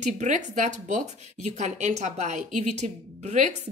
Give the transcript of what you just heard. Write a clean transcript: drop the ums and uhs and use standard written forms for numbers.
It breaks that box, you can enter buy. If it breaks